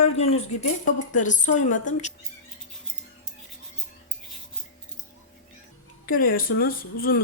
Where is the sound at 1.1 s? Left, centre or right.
Left.